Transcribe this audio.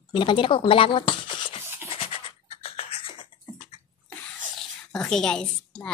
May napansin ako, kumalangot. Okay guys.